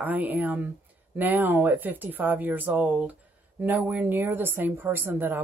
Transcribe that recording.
I am now at 55 years old, nowhere near the same person that I